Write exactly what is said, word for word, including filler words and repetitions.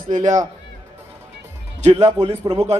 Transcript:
असलेल्या जिल्हा पोलीस प्रमुखां.